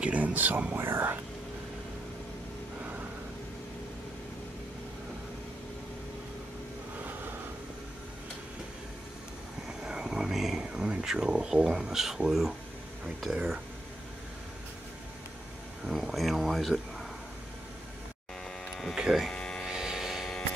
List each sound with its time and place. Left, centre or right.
0.0 s speech: right
0.7 s speech: right
2.8 s vehicle: right
9.7 s vehicle: centre
11.1 s speech: centre
15.8 s speech: centre
18.7 s a sound: centre
18.9 s speech: centre
19.3 s a sound: centre
19.7 s vehicle: centre